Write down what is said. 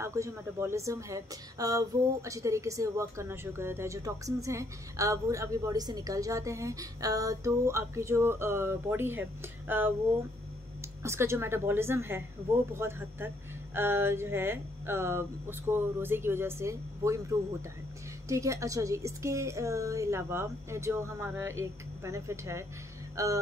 आपका जो मेटाबॉलिज्म है वो अच्छी तरीके से वर्क करना शुरू कर देता है। जो टॉक्सिन्स हैं वो आपकी बॉडी से निकल जाते हैं, तो आपकी जो बॉडी है वो उसका जो मेटाबॉलिज्म है वो बहुत हद तक जो है उसको रोज़े की वजह से वो इम्प्रूव होता है, ठीक है। अच्छा जी, इसके अलावा जो हमारा एक बेनिफिट है।